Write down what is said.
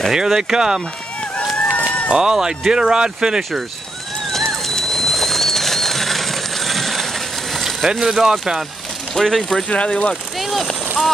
And here they come. All Iditarod finishers. Heading to the dog pound. What do you think, Bridget? How do they look? They look